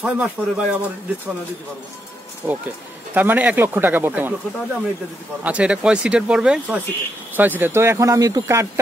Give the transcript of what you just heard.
6 মাস পরে ভাই আমার ডিসকাউন্ট দিতে পারবো। ওকে, তার মানে 1 লক্ষ টাকা বর্তমান। 1 লক্ষ টাকা আমি এটা দিতে পারবো। আচ্ছা, এটা কয় সিটের পড়বে? 6 সিটের। 6 সিটের। তো এখন আমি একটু কাঠটা